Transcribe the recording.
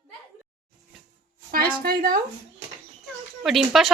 পায়েস খাই দাও। ও রিম্পা।